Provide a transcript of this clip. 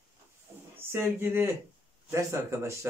Sevgili ders arkadaşlar.